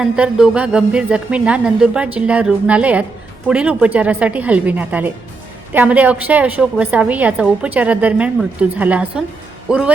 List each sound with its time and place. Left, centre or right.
0.0 s a woman's voice: centre